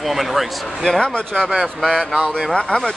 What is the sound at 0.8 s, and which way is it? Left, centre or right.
Speech, left.